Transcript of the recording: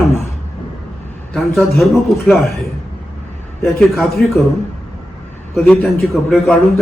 त्यांचा धर्म कुठला आहे याची खात्री करून कधी त्यांचे कपडे काढून.